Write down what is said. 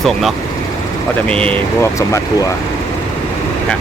ส่งเนาะ ก็จะมีพวกสมบัติทัวร์ ฮะ